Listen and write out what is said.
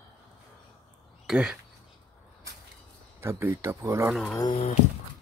ကဲ တၢ်ဘျုးတၢ်ဖှိၣ်လီၤနီၤ.